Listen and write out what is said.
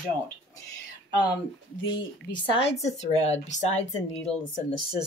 Don't. Besides the thread, besides the needles and the scissors,